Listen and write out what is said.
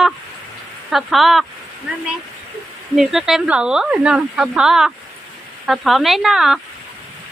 Thov thov. Nws qe qe nplaum no, thov thov. Thov thov me no.